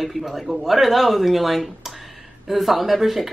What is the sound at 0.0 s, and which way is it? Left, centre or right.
A woman's voice, centre.